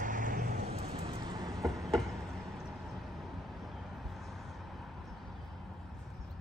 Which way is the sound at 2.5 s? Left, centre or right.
Centre.